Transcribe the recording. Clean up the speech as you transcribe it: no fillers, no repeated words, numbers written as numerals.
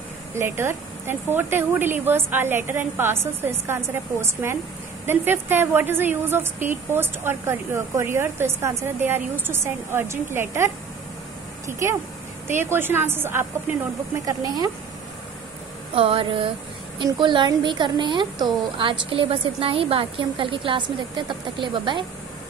Letter. Then fourth है, who delivers our letter and parcels? तो इसका आंसर है postman. Then fifth है, what is the use of speed post और courier? तो इसका आंसर है they are use to send urgent letter. ठीक है, तो ये क्वेश्चन आंसर्स आपको अपने नोटबुक में करने हैं और इनको लर्न भी करने हैं। तो आज के लिए बस इतना ही, बाकी हम कल की क्लास में देखते हैं। तब तक के लिए बाय बाय।